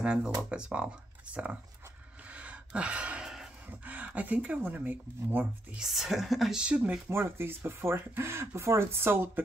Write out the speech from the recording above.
An envelope as well. So I think I want to make more of these. I should make more of these before it's sold.